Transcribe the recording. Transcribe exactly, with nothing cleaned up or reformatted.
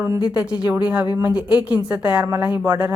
रुंदी त्याची जेवढी हवी, म्हणजे एक इंच तयार मला ही बॉर्डर.